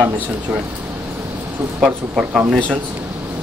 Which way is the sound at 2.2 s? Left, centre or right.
Centre.